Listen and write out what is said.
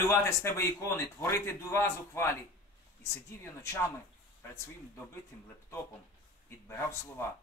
Малювати з тебе ікони, творити дива зухвалі. І сидів я ночами перед своїм добитим лептопом, підбирав слова.